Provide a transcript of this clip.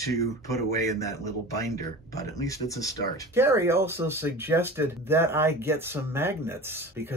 to put away in that little binder, but at least it's a start. Carrie also suggested that I get some magnets because